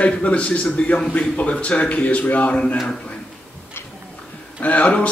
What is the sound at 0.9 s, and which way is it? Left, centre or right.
Speech, centre.